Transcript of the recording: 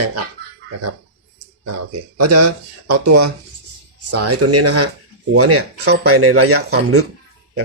งอัดนะครับ โอเคเราจะเอาตัว สายตัวนี้นะฮะหัวเนี่ยเข้าไปในระยะความลึกนะ